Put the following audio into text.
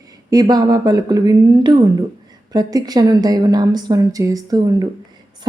ఈ బాబా పలుకులు వింటూ ఉండు. ప్రతి క్షణం దైవనామస్మరణ చేస్తూ ఉండు.